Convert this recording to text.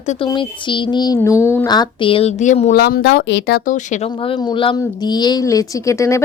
তুমি চিনি, নুন আর তেল দিয়ে মুলাম দাও, এটা তো সেরমভাবে মুলাম দিয়েই লেচি কেটে নেবে।